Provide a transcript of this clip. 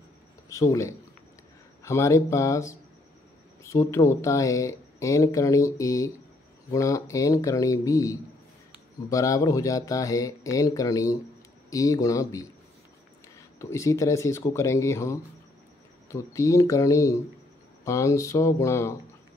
16। हमारे पास सूत्र होता है एन करणी ए गुणा एन करणी बी बराबर हो जाता है एन करणी ए गुणा बी। तो इसी तरह से इसको करेंगे हम। तो 3 करणी 500 गुणा।